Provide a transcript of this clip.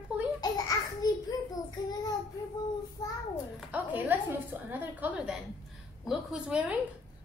It's actually purple because it has purple flowers. Okay, let's move to another color then. Look who's wearing.